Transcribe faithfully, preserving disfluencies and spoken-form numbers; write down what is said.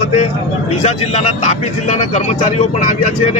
બીજા જિલ્લાના, તાપી જિલ્લાના કર્મચારીઓ પણ આવ્યા છે. અને